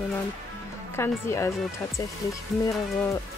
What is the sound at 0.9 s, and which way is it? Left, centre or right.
Speech, centre.